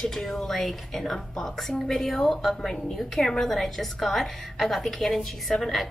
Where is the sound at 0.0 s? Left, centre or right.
Centre.